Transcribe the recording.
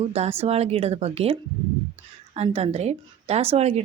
ದಾಸವಾಳ ಗಿಡದ ಬಗ್ಗೆ ಅಂತಂದರೆ ದಾಸವಾಳ ಗಿಡ.